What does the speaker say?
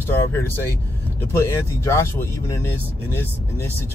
Start up here to say to put Anthony Joshua even in this situation.